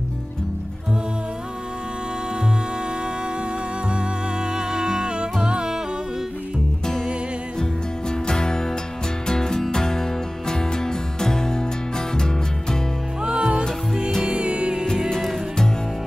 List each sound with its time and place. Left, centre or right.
3.9 s music: right
8.1 s music: centre
13.2 s music: centre
15.0 s music: centre